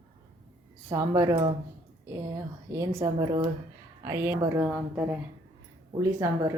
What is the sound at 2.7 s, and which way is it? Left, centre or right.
Speech, centre.